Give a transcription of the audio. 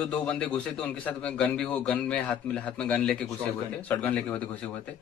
तो दो बंदे घुसे तो उनके साथ में गन भी हो, गन में हाथ में गन लेके घुसे हुए थे, शॉटगन लेके हुए थे, घुसे हुए थे।